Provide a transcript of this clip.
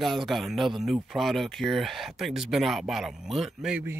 Guys, got another new product here. I think this been out about a month maybe.